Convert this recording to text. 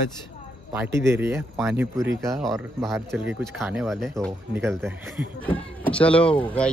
आज पार्टी दे रही है पानी पूरी का और बाहर चल के कुछ खाने वाले, तो निकलते हैं। चलो।